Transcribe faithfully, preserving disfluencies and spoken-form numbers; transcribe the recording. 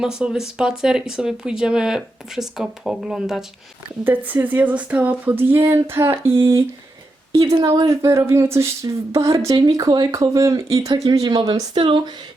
Masowy spacer i sobie pójdziemy wszystko pooglądać. Decyzja została podjęta i idę na łyżwy, robimy coś w bardziej mikołajkowym i takim zimowym stylu.